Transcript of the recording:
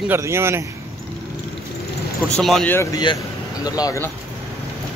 कर दिया मैंने, कुछ सामान ये रख दिया है अंदर ला के ना।